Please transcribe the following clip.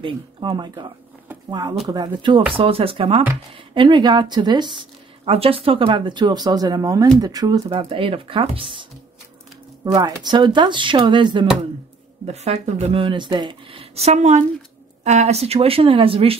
Oh my God. Wow, look at that. The Two of Swords has come up. In regard to this, I'll just talk about the Two of Swords in a moment. The truth about the Eight of Cups. Right, so it does show there's the moon. The fact of the moon is there. Someone, a situation that has reached